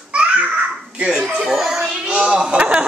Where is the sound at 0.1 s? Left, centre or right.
Right.